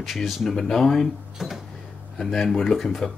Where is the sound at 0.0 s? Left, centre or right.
Centre.